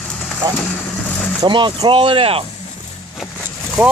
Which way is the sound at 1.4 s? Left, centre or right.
Right.